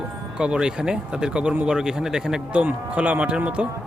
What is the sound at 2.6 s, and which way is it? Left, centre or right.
Speech, centre.